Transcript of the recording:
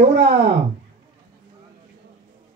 Una.